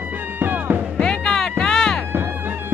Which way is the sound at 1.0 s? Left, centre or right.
Centre.